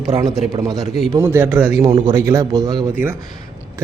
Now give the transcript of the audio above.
சூப்பரான திரைப்படமாக தான் இருக்குது. இப்போவும் தேட்டர் அதிகமாக ஒன்றும் குறைக்கல. பொதுவாக பார்த்திங்கன்னா.